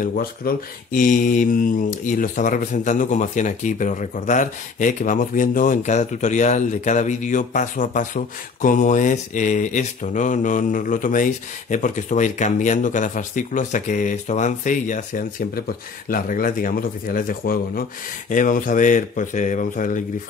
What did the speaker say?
El Warscroll y lo estaba representando como hacían aquí, pero recordar que vamos viendo en cada tutorial de cada vídeo paso a paso cómo es esto, ¿no? No os lo toméis porque esto va a ir cambiando cada fascículo hasta que esto avance y ya sean siempre pues las reglas, digamos, oficiales de juego, ¿no? Vamos a ver, pues vamos a ver el Griff.